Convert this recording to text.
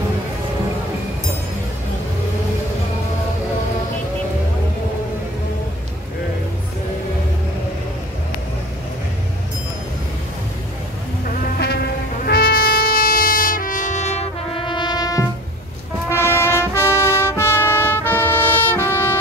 (no speech)